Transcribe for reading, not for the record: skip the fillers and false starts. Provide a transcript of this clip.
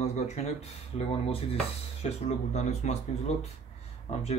გაჩვენებთ, ლევან მოსიძის შესრულებულ დანებს მასპინძლობთ. ამჯერად.